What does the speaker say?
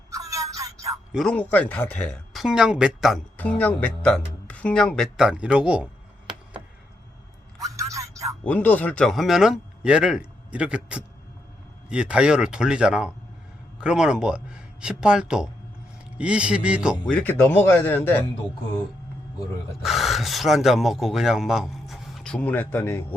요런 것까지 다 돼. 풍량 몇 단, 풍량 몇 단, 풍량 몇 단 이러고 온도 설정 하면은 얘를 이렇게 이 다이얼을 돌리잖아. 그러면은 뭐 18도, 22도 뭐 이렇게 넘어가야 되는데 온도 그거를 갖다 술 한 잔 먹고 그냥 막 주문했더니.